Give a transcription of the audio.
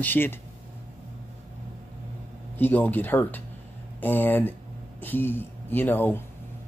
Shit, he gonna get hurt. And he, you know,